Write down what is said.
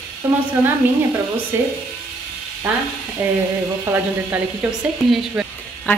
Tô mostrando a minha pra você, tá? Eu vou falar de um detalhe aqui que eu sei que a gente vai...